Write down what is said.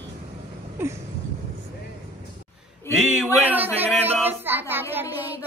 Y bueno, secretos. Hasta que.